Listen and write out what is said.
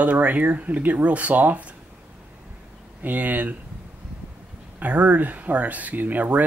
Leather right here, it'll get real soft. And I heard, or excuse me, I read.